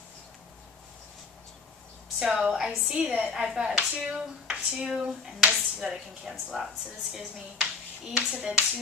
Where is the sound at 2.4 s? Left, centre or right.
Centre.